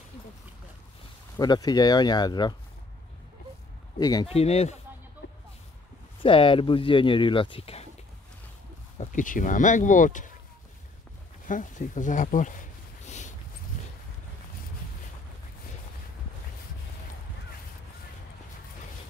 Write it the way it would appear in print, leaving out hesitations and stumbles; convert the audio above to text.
Oda figyelj anyádra. Igen, kinéz. Szerbusz, gyönyörű Lacikánk. A kicsi már megvolt. Hát igazából.